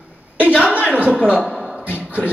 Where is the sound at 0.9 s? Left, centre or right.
Right.